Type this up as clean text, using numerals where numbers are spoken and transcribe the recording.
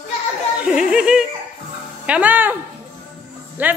Come on.